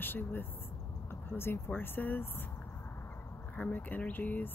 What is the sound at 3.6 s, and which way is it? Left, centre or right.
Speech, left.